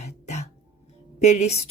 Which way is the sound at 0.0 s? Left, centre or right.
Left.